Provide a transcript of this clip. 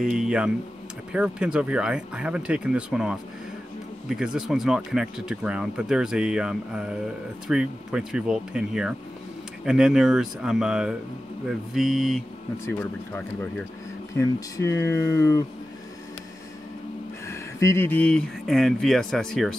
A pair of pins over here. I haven't taken this one off because this one's not connected to ground, but there's a 3.3 volt pin here. And then there's a V, let's see, what are we talking about here? Pin 2, VDD and VSS here.